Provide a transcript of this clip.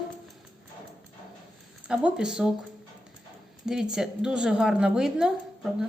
Або пісок. Дивіться, дуже гарно видно, правда?